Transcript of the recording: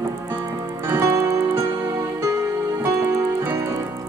(no speech)